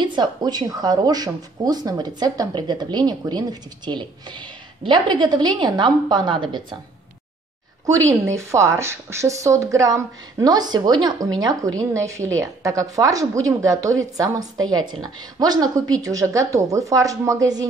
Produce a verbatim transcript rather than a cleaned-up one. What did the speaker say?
Очень хорошим, вкусным рецептом приготовления куриных тефтелей. Для приготовления нам понадобится куриный фарш шестьсот грамм, но сегодня у меня куриное филе, так как фарш будем готовить самостоятельно. Можно купить уже готовый фарш в магазине.